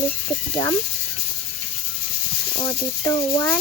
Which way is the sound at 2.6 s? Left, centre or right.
Centre.